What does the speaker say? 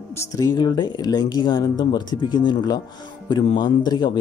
സ്ത്രീകളുടെ ലൈംഗികാനന്ദം വർദ്ധിപ്പിക്കുന്നതിനുള്ള ഒരു മാന്ത്രിക.